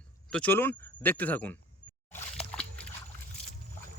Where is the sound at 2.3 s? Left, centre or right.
Centre.